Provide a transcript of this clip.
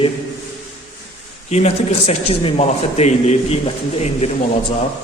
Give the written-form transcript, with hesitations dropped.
Qiyməti 48 min manata deyilir, qiymətində endirim olacaq.